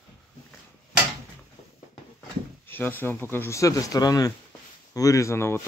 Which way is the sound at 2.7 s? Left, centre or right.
Left.